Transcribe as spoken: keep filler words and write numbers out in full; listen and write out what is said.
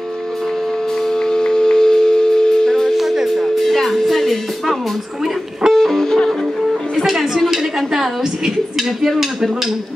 Pero después de esta. Ya, sale, vamos. ¿Cómo era? Esta canción nunca la he cantado, así que si me pierdo me perdonan.